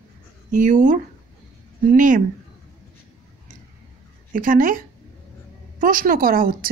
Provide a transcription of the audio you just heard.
your name? এখানে প্রশ্ন করা হচ্ছে।